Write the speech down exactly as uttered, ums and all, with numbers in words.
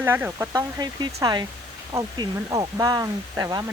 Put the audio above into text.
แล้วเดี๋ยวก็ต้องให้พี่ชายเอากิ่งมันออกบ้าง แต่ว่ามัน